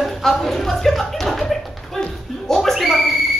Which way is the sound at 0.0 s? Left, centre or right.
Centre.